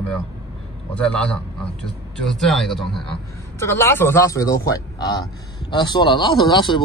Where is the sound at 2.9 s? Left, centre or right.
Centre.